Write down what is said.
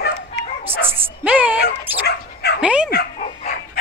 Psst, psst, Men! Men!